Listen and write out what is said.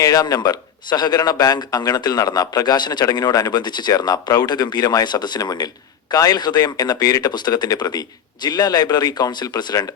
7-ാം number സഹകരണ bank അങ്കണത്തിൽ നടന്ന പ്രകാശന ചടങ്ങിനോടനുബന്ധിച്ച് ചേർന്ന പ്രൗഢഗംഭീരമായ സദസ്സിനു മുന്നിൽ കായൽ ഹൃദയം എന്ന പേരിട്ട പുസ്തകത്തിന്റെ പ്രതി ജില്ലാ library council president.